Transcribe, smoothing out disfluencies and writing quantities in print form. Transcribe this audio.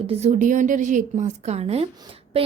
ഇത് സുഡിയോന്റെ ഒരു sheet mask ആണ്. അപ്പോൾ